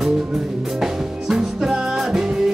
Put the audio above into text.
Vorrei su strade.